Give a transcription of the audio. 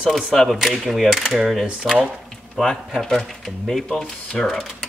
So the slab of bacon we have turned is salt, black pepper, and maple syrup.